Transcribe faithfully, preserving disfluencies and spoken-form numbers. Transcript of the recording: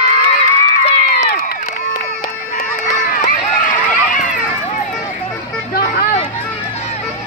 The house.